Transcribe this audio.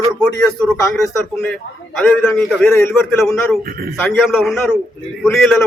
పోటీ చేస్తున్నారు కాంగ్రెస్ తరఫునే. అదేవిధంగా ఇంకా వేరే ఎల్వర్తిలో ఉన్నారు, సంఘంలో ఉన్నారు, పులిగిలలో.